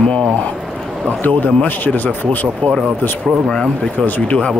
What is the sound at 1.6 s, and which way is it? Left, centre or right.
Speech, left.